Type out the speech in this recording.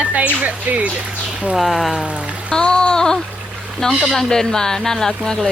Favorite food. ว้าวอ๋อน้องกำลังเดินมา น่ารักมากเลย.